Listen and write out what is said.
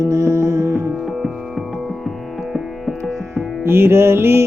ಇರಲಿ.